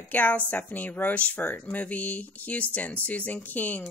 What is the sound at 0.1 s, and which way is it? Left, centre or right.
Speech, left.